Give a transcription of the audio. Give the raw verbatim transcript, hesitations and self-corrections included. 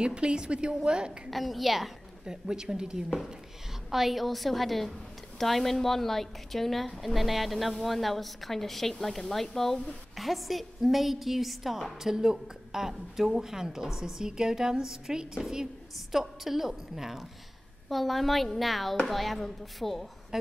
You pleased with your work? Um, yeah. Uh, Which one did you make? I also had a diamond one like Jonah, and then I had another one that was kind of shaped like a light bulb. Has it made you start to look at door handles as you go down the street? Have you stopped to look now? Well, I might now, but I haven't before.